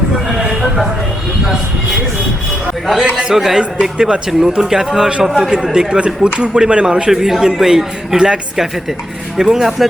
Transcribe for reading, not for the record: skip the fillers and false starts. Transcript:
So guys, দেখতে পাচ্ছেন নতুন ক্যাফে হওয়ার সত্ত্বেও কিন্তু দেখতে পাচ্ছেন প্রচুর পরিমাণে মানুষের ভিড় কিন্তু এই রিল্যাক্স ক্যাফেতে। এবং আপনার